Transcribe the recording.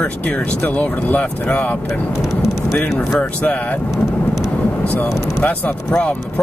Reverse gear is still over to the left and up, and they didn't reverse that. So that's not the problem. The